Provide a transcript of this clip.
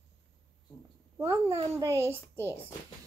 What number is this?